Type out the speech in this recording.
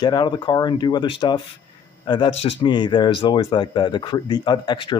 Get out of the car and do other stuff. That's just me. There's always like the extra